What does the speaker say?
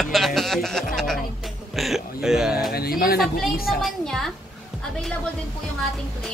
Yes. Sa naka-intercooler. Oh, yung mga, ano, yung mga So, yan, sa plain nag-uusap. naman niya, available din po yung ating plain.